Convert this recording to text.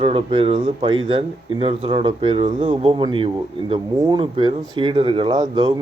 பேர் வந்து பைதன், இன்னொருத்தரோட பேர் வந்து உபமன்யு. இந்த 3 பேரும் சீடர்களாக.